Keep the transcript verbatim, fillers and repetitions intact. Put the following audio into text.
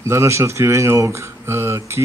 Današnje otkrivenje ovog